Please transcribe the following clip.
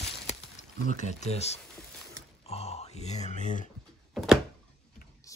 Look at this. Oh, yeah, man.